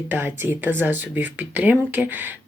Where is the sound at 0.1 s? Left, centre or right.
Right.